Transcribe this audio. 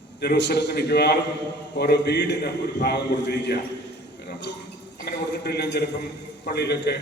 ജെറൂസലത്ത് മിക്കവാറും ഓരോ വീടിന് ഒരു ഭാഗം കൊടുത്തിരിക്കുകയാണ്. അങ്ങനെ കൊടുത്തിട്ടില്ല, ചിലപ്പം പള്ളിയിലൊക്കെ.